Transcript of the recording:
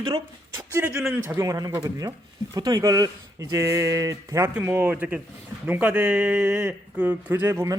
촉진해주는 작용을 하는 거거든요. 보통 이걸 이제 대학교 뭐 이렇게 농과대 그 교재 보면.